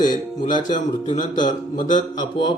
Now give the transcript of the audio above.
मुलाच्या मृत्यूनंतर मदत आपोआप.